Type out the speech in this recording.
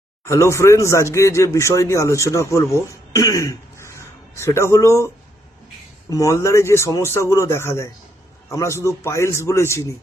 Hello friends, আজকে যে বিষয় নিয়ে আলোচনা করব সেটা হলো মলদ্বারে যে সমস্যাগুলো দেখা দেয়, আমরা শুধু পাইলস বলে চিনি।